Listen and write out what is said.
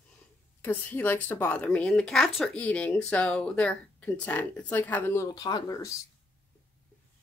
Because he likes to bother me. And the cats are eating, so they're content. It's like having little toddlers.